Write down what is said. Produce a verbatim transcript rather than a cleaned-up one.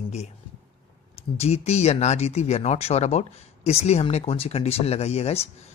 जीती या ना जीती we are not sure about, इसलिए हमने कौन सी कंडीशन लगाई है गाइस?